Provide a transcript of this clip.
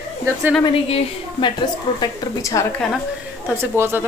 जब से ना मैंने ये मैट्रेस प्रोटेक्टर बिछा रखा है ना, तब से बहुत ज़्यादा।